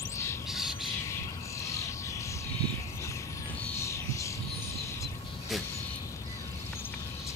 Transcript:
(no speech)